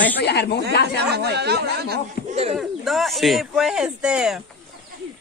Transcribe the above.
Esto ya se armó, ya se armó, esto ya se armó. No, y pues.